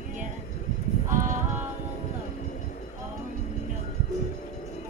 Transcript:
Yet all alone, oh no.